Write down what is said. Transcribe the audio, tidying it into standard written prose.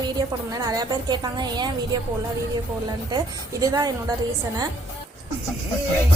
Video போட முடியல. நிறையா பேர் கேட்டாங்க, ஏன் வீடியோ போடல, வீடியோ போடலன்ட்டு. இதுதான் என்னோட ரீசனு.